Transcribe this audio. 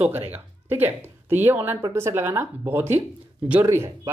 Show करेगा, ठीक है। तो ये online practice set लगाना बहुत ही जरूरी है।